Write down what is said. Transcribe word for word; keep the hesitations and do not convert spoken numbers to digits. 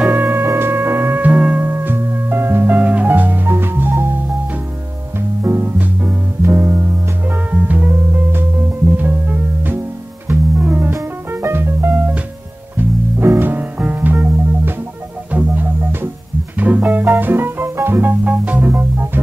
(no speech)